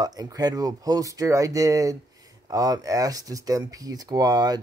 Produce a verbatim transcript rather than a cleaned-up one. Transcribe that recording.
Incredible poster I did. Um, Ask the Stampede Squad.